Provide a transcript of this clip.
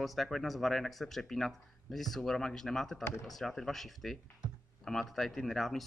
Tohle je jako jedna z variant, jak se přepínat mezi souborama, když nemáte taby, prostě dáte dva shifty a máte tady ty nedávný.